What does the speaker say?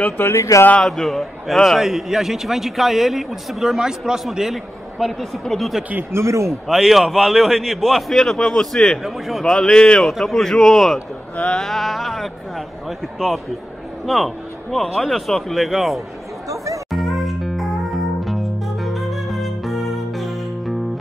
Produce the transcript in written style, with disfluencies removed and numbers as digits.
Eu tô ligado. É isso aí. E a gente vai indicar ele, o distribuidor mais próximo dele, para ter esse produto aqui, número 1. Aí, ó, valeu, Reni. Boa feira pra você. Tamo junto. Valeu, tamo junto. Ah, cara, olha que top. Não, olha só que legal. Eu tô vendo.